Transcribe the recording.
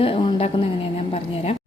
ഉണ്ടാക്കുന്നത് എങ്ങനെയാണെന്ന് ഞാൻ പറഞ്ഞുതരാം.